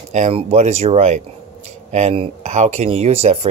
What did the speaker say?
And what is your right? And how can you use that